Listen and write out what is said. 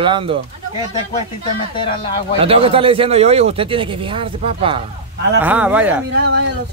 Hablando. ¿Qué te cuesta irte meter al agua? No tengo que estarle diciendo yo, hijo, usted tiene que fijarse, papá. A la primera, Ajá, vaya. Mira, vaya, los